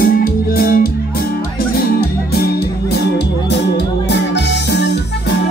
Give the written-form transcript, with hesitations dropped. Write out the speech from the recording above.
Gran cariño.